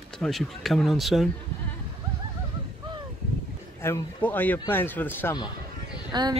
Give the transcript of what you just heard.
Tarantula coming on soon. And what are your plans for the summer?